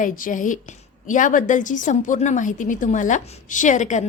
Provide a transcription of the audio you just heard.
द्यायची आहे, याबद्दलची संपूर्ण माहिती मी तुम्हाला शेअर करणार.